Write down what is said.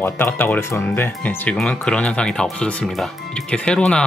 왔다 갔다 그랬었는데 지금은 그런 현상이 다 없어졌습니다. 이렇게 세로나